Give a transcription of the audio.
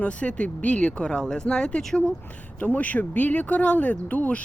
Носити білі корали. Знаєте чому? Тому що білі корали дуже